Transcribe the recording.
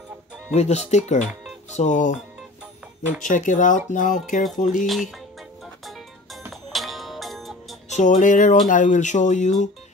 With the sticker. So we'll check it out now carefully. So later on I will show you.